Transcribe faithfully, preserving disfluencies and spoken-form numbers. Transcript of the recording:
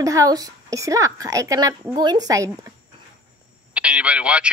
House is locked. I cannot go inside. Anybody watching?